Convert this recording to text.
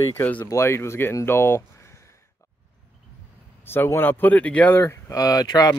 Because the blade was getting dull. So when I put it together, I tried